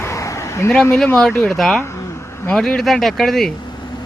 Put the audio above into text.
ఇందిరమ్మ ఇల్లు మొదటి విడత. మొదటి విడత అంటే ఎక్కడిది?